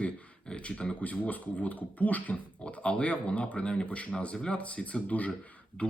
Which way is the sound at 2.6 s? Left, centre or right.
Left.